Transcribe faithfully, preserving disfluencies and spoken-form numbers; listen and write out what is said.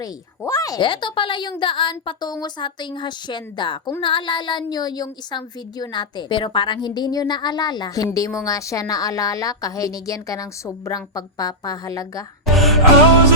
Why? Ito pala yung daan patungo sa ating hasyenda. Kung naalala nyo yung isang video natin. Pero parang hindi nyo naalala. Hindi mo nga siya naalala kahit binigyan ka ng sobrang pagpapahalaga. I was.